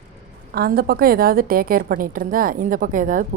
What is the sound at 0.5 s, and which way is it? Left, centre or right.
A woman's voice, right.